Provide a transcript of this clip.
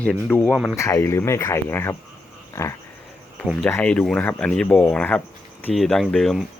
เห็นดูว่ามันไข่หรือไม่ไข่นะครับ ผมจะให้ดูนะครับ อันนี้บ่อนะครับ ที่ดั้งเดิม